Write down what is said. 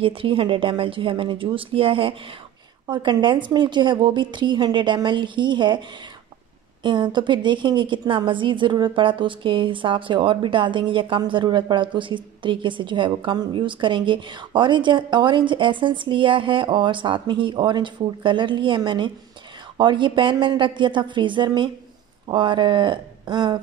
ये 300 ml जो है मैंने जूस लिया है और कंडेंस मिल्क जो है वो भी 300 ml ही है। तो फिर देखेंगे कितना मज़ीद ज़रूरत पड़ा तो उसके हिसाब से और भी डाल देंगे, या कम ज़रूरत पड़ा तो उसी तरीके से जो है वो कम यूज़ करेंगे। ऑरेंज एसेंस लिया है और साथ में ही orange food colour लिया है मैंने। और ये पैन मैंने रख दिया था फ्रीज़र में और।